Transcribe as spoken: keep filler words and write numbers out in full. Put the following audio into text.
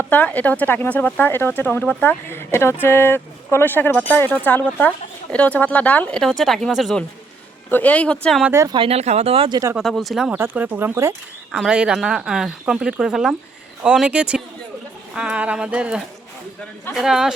ভর্তা, এটা হচ্ছে টাকি মাছের ভর্তা, এটা হচ্ছে টমেটো ভর্তা, এটা হচ্ছে কলই শাকের ভর্তা, এটা হচ্ছে আলু ভর্তা, এটা হচ্ছে পাতলা ডাল, এটা হচ্ছে টাকি মাছের ঝোল। তো এই হচ্ছে আমাদের ফাইনাল খাওয়া দাওয়া, যেটার কথা বলছিলাম। হঠাৎ করে প্রোগ্রাম করে আমরা এই রান্না কমপ্লিট করে ফেললাম। অনেকে ছিল আর আমাদের এরা।